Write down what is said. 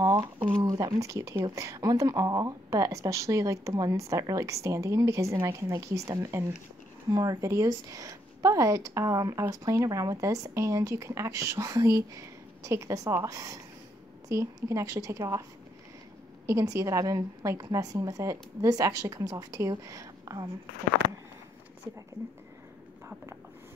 Ooh, that one's cute too. I want them all, but especially like the ones that are like standing, because then I can like use them in more videos. But I was playing around with this, and you can actually take this off. See, you can actually take it off. You can see that I've been like messing with it. This actually comes off too. Hold on. Let's see if I can pop it off.